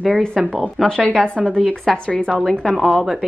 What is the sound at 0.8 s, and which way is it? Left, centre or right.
Speech, left.